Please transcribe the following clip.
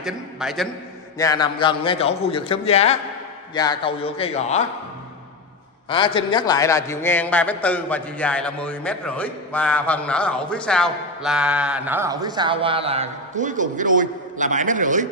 79. Nhà nằm gần ngay chỗ khu vực xóm Giá và cầu vượt Cây Gõ. Xin nhắc lại là chiều ngang 3,4 m và chiều dài là 10,5 m, và phần nở hậu phía sau là nở hậu phía sau qua là cuối cùng cái đuôi là 7,5 m.